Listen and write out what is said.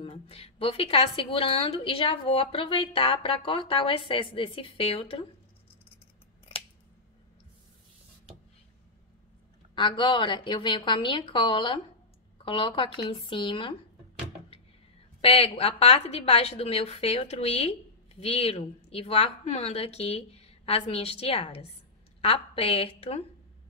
Vou ficar segurando e já vou aproveitar para cortar o excesso desse feltro. Agora, eu venho com a minha cola, coloco aqui em cima, pego a parte de baixo do meu feltro e viro. E vou arrumando aqui as minhas tiaras. Aperto.